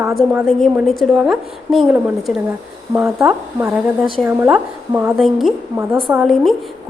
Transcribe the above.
ராஜமாதங்கியும் மன்னிச்சிடுவாங்க, நீங்களும் மன்னிச்சிடுங்க. மாதா மரகத சியாமலா மாதங்கி மதசாலினி.